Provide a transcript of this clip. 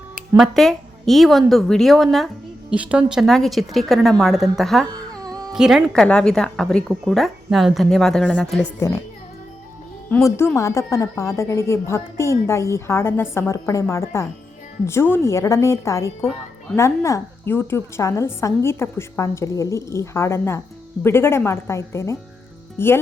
ಮತ್ತು ಈ ಒಂದು ವಿಡಿಯೋವನ್ನು ಇಷ್ಟೊಂದು ಚೆನ್ನಾಗಿ ಚಿತ್ರೀಕರಣ ಮಾಡಿದಂತಹ ಕಿರಣ್ ಕಲಾವಿದ ಅವರಿಗೂ ಕೂಡ ನಾನು ಧನ್ಯವಾದಗಳನ್ನು ತಿಳಿಸ್ತೇನೆ. ಮುದ್ದು ಮಾದಪ್ಪನ ಪಾದಗಳಿಗೆ ಭಕ್ತಿಯಿಂದ ಈ ಹಾಡನ್ನು ಸಮರ್ಪಣೆ ಮಾಡ್ತಾ ಜೂನ್ 2ನೇ ತಾರೀಕು ನನ್ನ ಯೂಟ್ಯೂಬ್ ಚಾನಲ್ ಸಂಗೀತ ಪುಷ್ಪಾಂಜಲಿಯಲ್ಲಿ ಈ ಹಾಡನ್ನು ಬಿಡುಗಡೆ ಮಾಡ್ತಾ ಇದ್ದೇನೆ.